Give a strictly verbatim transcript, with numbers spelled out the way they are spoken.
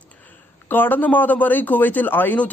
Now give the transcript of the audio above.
கடந்த மாதம் வரை குவைத்தில் ஐநூற்றி